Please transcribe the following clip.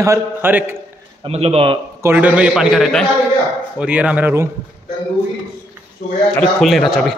हर एक मतलब कॉरिडोर में ये पानी का रहता है। और ये रहा मेरा रूम, अभी खुल नहीं रहा चाबी।